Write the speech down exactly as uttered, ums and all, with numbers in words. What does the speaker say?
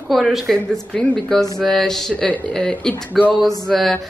Koryushka in the spring because uh, sh- uh, it goes uh,